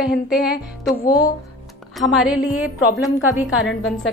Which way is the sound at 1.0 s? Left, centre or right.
Centre.